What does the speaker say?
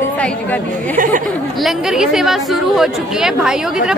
Size का नहीं है। लंगर की सेवा शुरू हो चुकी है, भाइयों की तरफ।